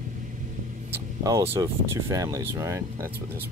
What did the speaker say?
Oh, so two families, right? That's what this.